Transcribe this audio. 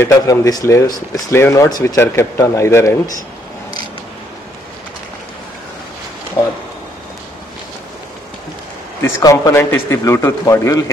Data from the slave nodes which are kept on either ends. This component is the Bluetooth module.